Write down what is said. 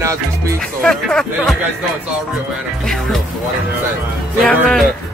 Now as we speak, so letting you guys know it's all real, man. I'm keeping it real, so 100%. So Yeah, man.